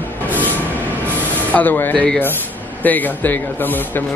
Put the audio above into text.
Other way. There you go. There you go. There you go. Don't move. Don't move.